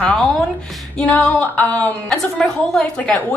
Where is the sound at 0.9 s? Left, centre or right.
Centre.